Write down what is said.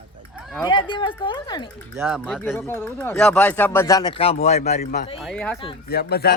2 દિવસ તો રોકાણી. જા માતાજી. રોકાવો તો બધું યા ભાઈ સાહેબ, બધાને કામ હોય મારી માં. હા, એ હાચું. યા બધા.